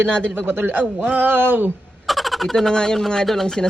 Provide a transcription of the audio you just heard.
Natin pagpatuloy. Ah, wow! Ito na nga yun, mga idol, ang